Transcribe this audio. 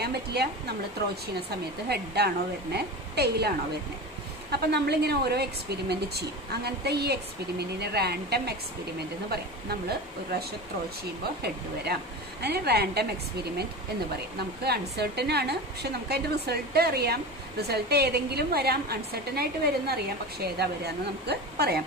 പറ്റില്ല നമ്മൾ ത്രോ ചെയ്യുന്ന സമയത്ത് ഹെഡാണോ വരുന്നത്, ടെയിലാണോ വരുന്നത്. അപ്പം നമ്മളിങ്ങനെ ഓരോ എക്സ്പെരിമെൻറ്റ് ചെയ്യും. അങ്ങനത്തെ ഈ എക്സ്പെരിമെൻറ്റിനെ റാൻഡം എക്സ്പെരിമെന്റ് എന്ന് പറയും. നമ്മൾ ഒരു പ്രാവശ്യം ത്രോ ചെയ്യുമ്പോൾ ഹെഡ് വരാം, അതിന് റാൻഡം എക്സ്പെരിമെൻറ്റ് എന്ന് പറയും. നമുക്ക് അൺസർട്ടൺ ആണ്, പക്ഷെ നമുക്കതിന്റെ റിസൾട്ട് അറിയാം. റിസൾട്ട് ഏതെങ്കിലും വരാം, അൺസർട്ടൺ ആയിട്ട് വരുന്നറിയാം, പക്ഷേ ഏതാ വരിക എന്ന് നമുക്ക് പറയാം.